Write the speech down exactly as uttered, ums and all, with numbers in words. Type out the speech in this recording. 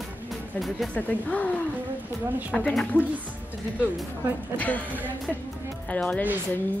Elle veut faire sa tag. Oh, appelle la police. C'était pas ouf. Ouais, attends. Alors là, les amis,